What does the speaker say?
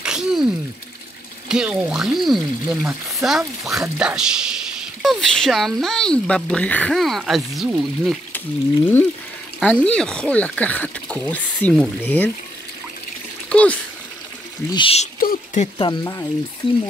טהורים למצב חדש. טוב שהמים בבריכה הזו נקיים, אני יכול לקחת כוס, שימו לב, כוס, לשתות את המים, שימו.